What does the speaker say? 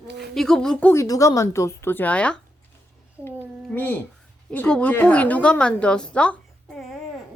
이거 물고기 누가 만들었어, 재아야? Me. 이거 물고기 누가 만들었어?